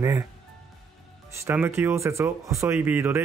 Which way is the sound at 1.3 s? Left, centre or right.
Centre.